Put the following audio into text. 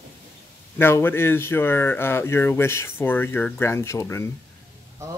Now, what is your wish for your grandchildren?